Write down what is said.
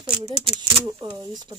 விட tissue use.